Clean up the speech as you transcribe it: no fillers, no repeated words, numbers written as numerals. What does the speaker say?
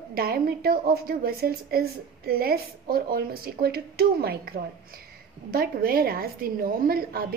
Diameter of the vessels is less or almost equal to 2 micron. But whereas the normal